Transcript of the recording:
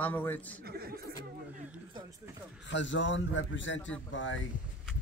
Abramowitz, Chazon, represented by